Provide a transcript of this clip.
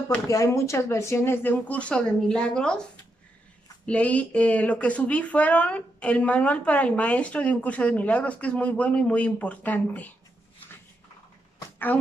Porque hay muchas versiones de Un Curso de Milagros. Leí, lo que subí fueron el manual para el maestro de Un Curso de Milagros, que es muy bueno y muy importante.